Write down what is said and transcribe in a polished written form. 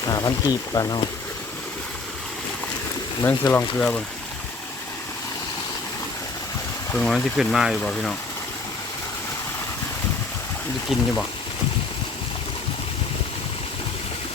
5,000 กีบบ้านเฮา เบิ่งสิลองเกลือเบิ่ง เบิ่งว่ามันสิขึ้นมาอยู่บ่พี่น้อง มันสิกินอยู่บ่